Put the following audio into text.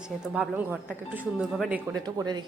তো ভাবলাম ঘরটাকে একটু সুন্দরভাবে ডেকোরেটও করে রেখে।